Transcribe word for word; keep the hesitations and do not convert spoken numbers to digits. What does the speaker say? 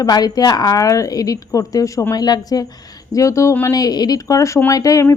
বাড়িতে আর এডিট করতেও সময় লাগছে, যেহেতু মানে এডিট করার সময়টাই আমি।